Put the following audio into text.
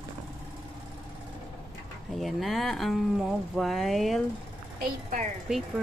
Ayan na ang mobile Paper. Paper.